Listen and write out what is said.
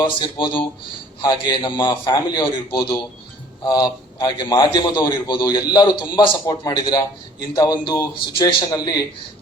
ಇರ್ಬೋದು, ಹಾಗೆ ನಮ್ಮ ಫ್ಯಾಮಿಲಿಯವ್ರು ಇರ್ಬೋದು, ಹಾಗೆ ಮಾಧ್ಯಮದವ್ರು ಇರ್ಬೋದು, ಎಲ್ಲರೂ ತುಂಬಾ ಸಪೋರ್ಟ್ ಮಾಡಿದಿರ ಇಂಥ ಒಂದು ಸಿಚುವೇಶನ್ ಅಲ್ಲಿ.